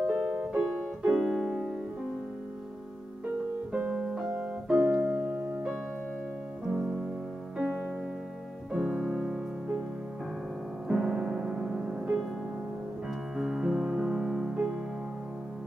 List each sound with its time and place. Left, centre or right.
0.0 s music: centre
0.7 s piano: centre
1.1 s music: centre
3.7 s piano: right
5.5 s music: right
7.6 s music: right
8.7 s music: centre
10.9 s music: centre
13.4 s music: centre